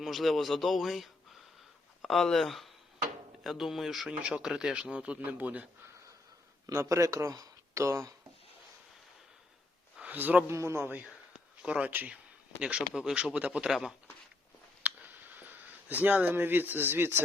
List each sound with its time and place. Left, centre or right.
0.0 s a man's voice: centre
4.2 s speech: centre
6.7 s speech: right
10.0 s a man's voice: right
10.4 s a man's voice: right
11.6 s speech: centre
14.8 s a sound: right